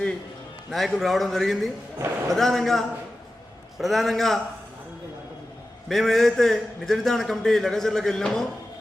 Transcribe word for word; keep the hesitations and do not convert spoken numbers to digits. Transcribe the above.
నాయకులు రావడం జరిగింది. ప్రధానంగా ప్రధానంగా మేము ఏదైతే నిజ నిర్ధారణ కమిటీ లగచర్లకు వెళ్ళామో.